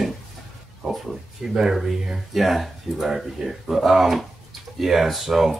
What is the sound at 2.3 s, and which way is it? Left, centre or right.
Speech, centre.